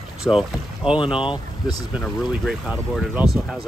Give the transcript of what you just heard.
So all in all, this has been a really great paddleboard. It also has